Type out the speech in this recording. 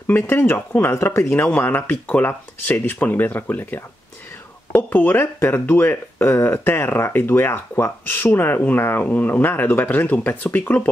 Mettere in gioco un'altra pedina umana piccola, se è disponibile tra quelle che ha. Oppure per due terra e due acqua su un'area dove è presente un pezzo piccolo può